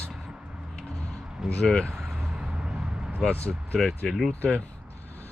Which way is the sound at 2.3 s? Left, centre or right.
Right.